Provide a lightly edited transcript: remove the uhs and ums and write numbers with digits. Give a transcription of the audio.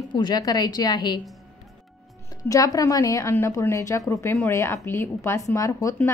पूजा करायची आहे. ज्याप्रमाणे अन्नपूर्णेच्या कृपेमुळे आपली उपासमार होत नाही.